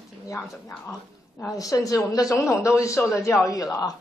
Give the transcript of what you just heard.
怎么样怎么样啊？甚至我们的总统都受了教育了啊。